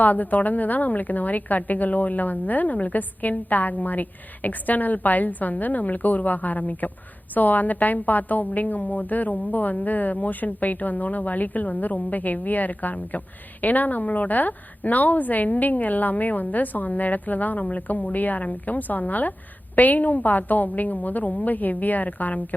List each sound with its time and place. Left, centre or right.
0.0 s a woman's voice: left